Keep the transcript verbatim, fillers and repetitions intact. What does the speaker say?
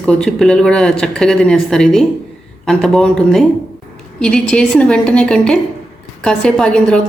పిల్లలు కూడా చక్కగా తినేస్తారు. ఇది అంత బాగుంటుంది. ఇది చేసిన వెంటనే కంటే కాసేపు ఆగిన తర్వాత.